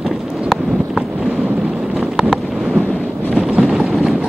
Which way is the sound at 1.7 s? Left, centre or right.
Right.